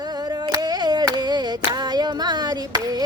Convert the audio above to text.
એળે થાય મારી.